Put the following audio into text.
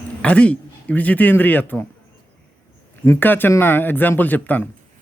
అది విజితేంద్రియత్వం. ఇంకా చిన్న ఎగ్జాంపుల్ చెప్తాను.